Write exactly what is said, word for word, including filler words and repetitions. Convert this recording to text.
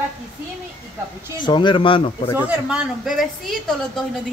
Kissimmee y Capuchino. Son hermanos. Para Son que... hermanos, bebecitos los dos. Y nos